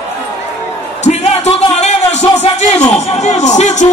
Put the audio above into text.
Direto da Arena José Guino, Sítio.